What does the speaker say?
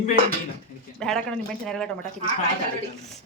ಬೇಡ ಕಣ, ನಿಂಬೆಹಣ್ಣು ಚೆನ್ನಾಗಿರಲ್ಲ, ಟೊಮೆಟೊ ಹಾಕಿದ್ದೀನಿ.